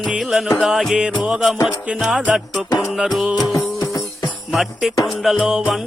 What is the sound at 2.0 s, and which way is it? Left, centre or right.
Music, centre.